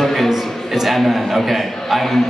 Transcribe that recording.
It's MN, okay. I'm